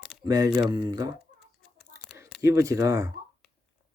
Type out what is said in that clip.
매점가 집을 제가.